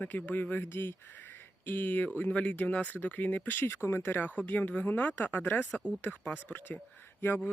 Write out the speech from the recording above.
Бойових дій і інвалідів внаслідок війни. Пишіть в коментарях об'єм двигуна та адреса у техпаспорті. Я